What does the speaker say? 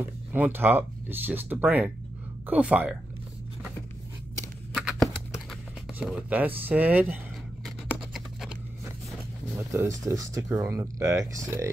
On top is just the brand, Kofire. So with that said, what does the sticker on the back say?